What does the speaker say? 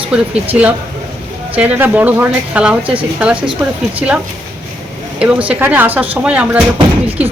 করে ফিরছিলাম, সেখানে একটা বড় ধরনের খেলা হচ্ছে, সেই খেলা শেষ করে ফিরছিলাম এবং সেখানে আসার সময় আমরা যখন বিলকিস।